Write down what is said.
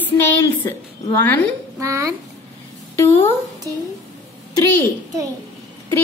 Snails. 1 1 2 2 3. 3.